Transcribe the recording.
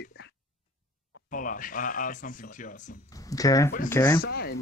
Hold up, I have something to you. Okay, okay.